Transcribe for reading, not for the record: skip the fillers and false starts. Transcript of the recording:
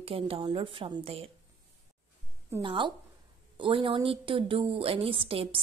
Can download from there. Now we no need to do any steps.